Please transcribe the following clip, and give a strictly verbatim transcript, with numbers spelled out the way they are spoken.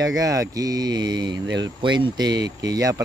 Aquí del puente que ya.